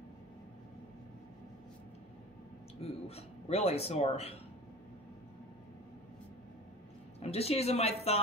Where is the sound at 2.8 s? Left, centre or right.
Left.